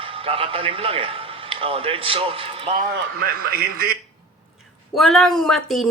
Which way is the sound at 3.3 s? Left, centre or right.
Right.